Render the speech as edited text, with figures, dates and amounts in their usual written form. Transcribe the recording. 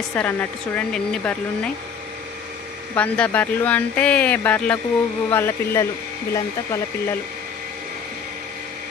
అన్నట్టు. చూడండి ఎన్ని బర్రెలు ఉన్నాయి. 100 బర్రెలు అంటే బర్రెలకు వాళ్ళ పిల్లలు, వీళ్ళంతా వాళ్ళ పిల్లలు.